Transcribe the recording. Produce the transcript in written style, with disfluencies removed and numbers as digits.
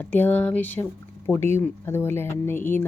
അത്യാവശ്യം പൊടിയും അതുപോലെ തന്നെ ഈ.